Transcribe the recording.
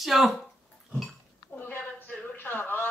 香。你这个植入。